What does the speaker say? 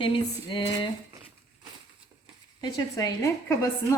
Temiz peçete ile kabasını.